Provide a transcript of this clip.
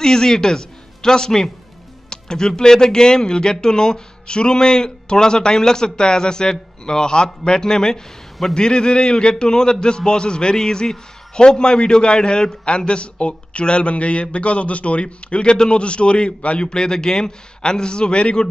Easy it is. Trust me, if you'll play the game, you'll get to know. शुरू में थोड़ा सा time लग सकता है, as I said, हाथ बैठने में, but धीरे धीरे you'll get to know that this boss is very easy. Hope my video guide helped, and this चुड़ैल बन गई है because of the story. You'll get to know the story while you play the game, and this is a very good.